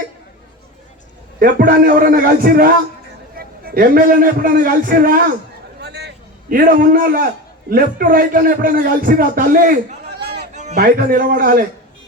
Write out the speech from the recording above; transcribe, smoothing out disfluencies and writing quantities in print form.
ఎప్పుడన్నా ఎవరన్నా కలిసిర్రా? ఎమ్మెల్యేని ఎప్పుడన్నా కలిసిర్రా? ఈడ ఉన్న లెఫ్ట్ రైట్ అని ఎప్పుడైనా కలిసిర్రా? తల్లి బయట నిలబడాలి.